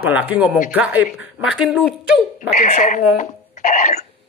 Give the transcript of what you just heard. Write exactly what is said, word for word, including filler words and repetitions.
Apalagi ngomong gaib, makin lucu, makin songong.